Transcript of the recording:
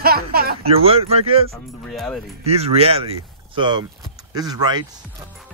You're what, Marquez? I'm the reality. He's reality. So this is Rights.